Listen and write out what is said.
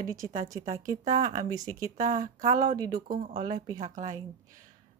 Cita-cita kita, ambisi kita, kalau didukung oleh pihak lain.